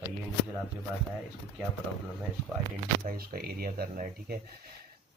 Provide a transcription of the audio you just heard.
ये इंडिविजुअल आपके पास आया, इसको क्या प्रॉब्लम है, इसको आइडेंटिफाई उसका एरिया करना है, ठीक है।